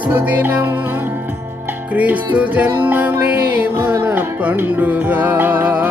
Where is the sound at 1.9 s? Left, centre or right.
Right.